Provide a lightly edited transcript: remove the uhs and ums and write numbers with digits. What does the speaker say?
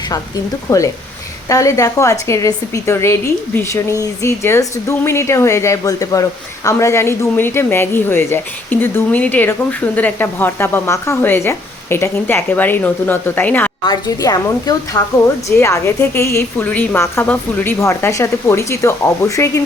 স্বাদ কিন্তু খোলে। তাহলে দেখো আজকের রেসিপি তো রেডি, ভীষণই ইজি, জাস্ট 2 মিনিটে হয়ে যায় বলতে পারো। আমরা জানি 2 মিনিটে ম্যাগি হয়ে যায়, কিন্তু 2 মিনিটে এরকম সুন্দর একটা ভর্তা বা মাখা হয়ে যায়, এটা কিন্তু একেবারেই নতুনত্ব, তাই না? আর যদি এমন কেউ থাকো যে আগে থেকেই এই ফুলুরি মাখা বা ফুলুরি ভর্তার সাথে পরিচিত, অবশ্যই কিন্তু।